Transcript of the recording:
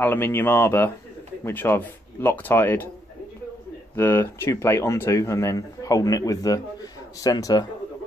Aluminium arbor, which I've Loctited the tube plate onto and then holding it with the centre.